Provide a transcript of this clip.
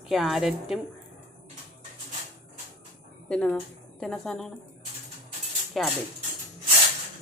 ക്യാരറ്റും പിന്നെ സാധനമാണ് ക്യാബേജ്.